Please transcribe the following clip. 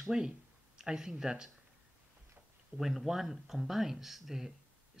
Way, I think that when one combines the